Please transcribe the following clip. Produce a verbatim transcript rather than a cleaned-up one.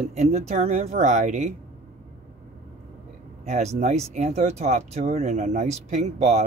An indeterminate variety. It has nice anther top to it and a nice pink bottom.